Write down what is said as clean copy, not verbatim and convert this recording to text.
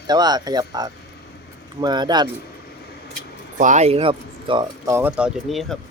แต่ว่าขยับปาก มาด้าน ขวาอีกนะครับ ก็ต่อจุดนี้ครับ